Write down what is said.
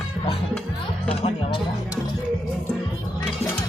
สั่งข้าวเหนียวมะม่วง